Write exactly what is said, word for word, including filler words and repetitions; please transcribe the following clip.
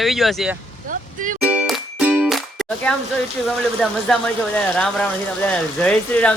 આવી ગયો છે. તો કેમ છો યુટ્યુબ ફેમિલી, બધા મજામાં છો? બધા રામ રામ છે, બધા જય શ્રી રામ.